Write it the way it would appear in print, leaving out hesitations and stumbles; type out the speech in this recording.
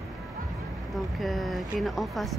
Donc كاينه en face.